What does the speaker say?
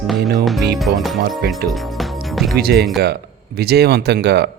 నేను మీ పవన్ కుమార్ పెంటు. దిగ్విజయంగా విజయవంతంగా.